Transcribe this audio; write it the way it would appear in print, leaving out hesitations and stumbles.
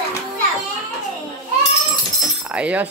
Ayos.